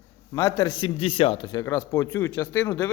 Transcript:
Метр 70, ось якраз по цю частину.